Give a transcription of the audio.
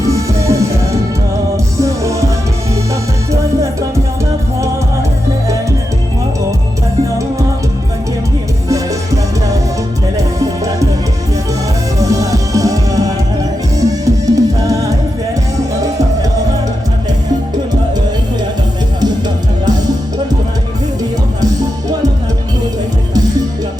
แม่รักน้องนวล ต้องมาชวนเมื่อสองแถวมาขอแต่งหัวอกมันน้องมันเทียมพิมพ์แต่งกันเจ้าแต่แลสงสารตัวเองเพียงขอตัวทาง สายเสียแล้วมามีสองแถวมาแต่งคุณมาเอ๋ยคุยเอาดอกแดงคุณดอกทั้งหลายคนผู้หายคือพี่อกหักว่าลงหักผู้เคยใส่ขันกับ